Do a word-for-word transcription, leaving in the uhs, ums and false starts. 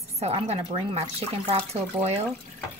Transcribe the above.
So I'm gonna bring my chicken broth to a boil.